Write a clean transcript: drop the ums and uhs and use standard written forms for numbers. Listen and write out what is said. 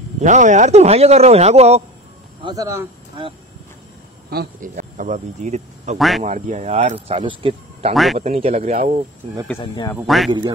यहाँ आओ यार, तुम यहाँ क्या कर रहे हो, यहाँ को आओ। हाँ सर, हाँ आया। हाँ। अब अभिजीत अब मार दिया यार, साल उसके टांग में पता नहीं क्या लग रहा है, वो मैं फिसल गया, यहाँ पे पूरा गिर गया।